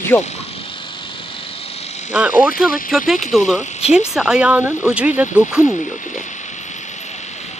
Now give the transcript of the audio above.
Yok. Yani ortalık köpek dolu. Kimse ayağının ucuyla dokunmuyor bile.